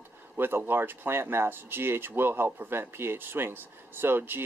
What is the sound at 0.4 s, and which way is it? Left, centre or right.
Speech, right.